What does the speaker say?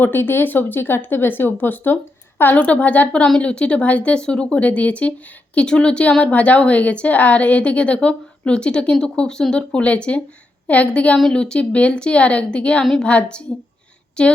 বটি দিয়ে সবজি কাটতে বেশি অভ্যস্ত। আলুটা ভাজার পর আমি লুচিটা ভাজতে শুরু করে দিয়েছি। কিছু লুচি আমার ভাজাও হয়ে গেছে। আর এদিকে দেখো লুচিটা কিন্তু খুব সুন্দর ফুলেছে। একদিকে আমি লুচি বেলছি আর একদিকে আমি ভাজছি।